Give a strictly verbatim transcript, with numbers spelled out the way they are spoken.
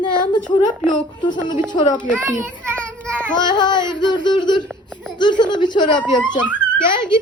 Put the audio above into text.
Ayağında çorap yok. Dur sana bir çorap yapayım. Hayır hayır, dur dur dur. Dur sana bir çorap yapacağım. Gel git.